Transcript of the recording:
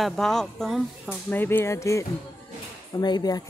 I bought them, or maybe I didn't. Or maybe I